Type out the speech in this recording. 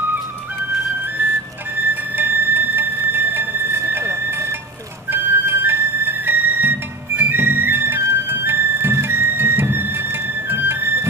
(no speech)